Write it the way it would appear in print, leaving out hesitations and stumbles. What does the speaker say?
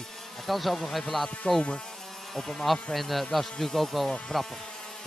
Hij kan ze ook nog even laten komen op hem af. En dat is natuurlijk ook wel grappig.